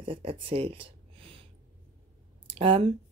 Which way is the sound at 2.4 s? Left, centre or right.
Right.